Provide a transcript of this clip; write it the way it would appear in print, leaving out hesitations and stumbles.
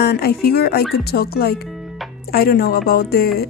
And I figured I could talk like, I don't know, about the